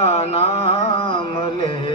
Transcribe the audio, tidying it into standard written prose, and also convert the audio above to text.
नाम ले।